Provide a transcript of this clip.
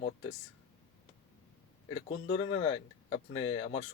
মরতেছে। এটা কোন ধরনের আইন? আপনি আমার।